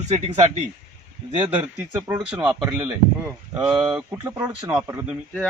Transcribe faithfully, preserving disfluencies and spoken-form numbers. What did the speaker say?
सेटिंगसाठी जे धरतीचं प्रोडक्शन वापरलेलं आहे, हो. अं, कुठलं प्रोडक्शन वापरलं तुम्ही? ते.